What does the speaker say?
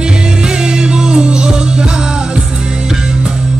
Dirimu, oh kasih.